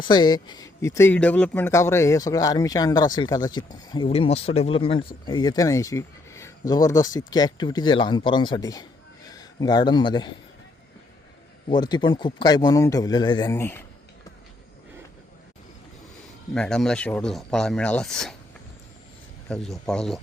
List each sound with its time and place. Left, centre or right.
0.0 s speech: centre
11.7 s speech: centre
16.6 s speech: centre
19.5 s speech: centre